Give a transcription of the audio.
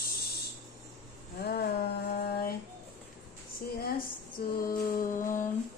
Hi. Si Aston.